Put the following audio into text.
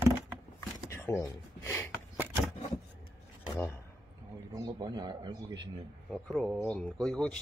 천연. 아, 이런 거 많이 알고 계시네요. 아, 그럼 이거.